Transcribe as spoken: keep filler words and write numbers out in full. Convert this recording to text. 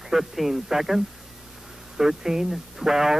fifteen seconds. thirteen, twelve.